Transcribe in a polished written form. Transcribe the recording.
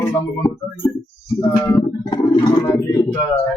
ನಮಗೆ ಬಂದದ್ದು. ಇಲ್ಲಿ.